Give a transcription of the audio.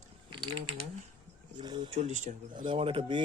এগুলো আপনার, এগুলো 40 টাকা করে। আরে আমার একটা বিয়ে।